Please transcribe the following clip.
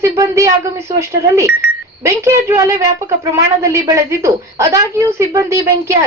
ಸಿಬ್ಬಂದಿ ಆಗಮಿಸುವಷ್ಟರಲ್ಲಿ ಬೆಂಕಿಯ ಜ್ವಾಲೆ ವ್ಯಾಪಕ ಪ್ರಮಾಣದಲ್ಲಿ ಬೆಳೆದಿದ್ದು, ಆದಾಗ್ಯೂ ಸಿಬ್ಬಂದಿ ಬೆಂಕಿಯ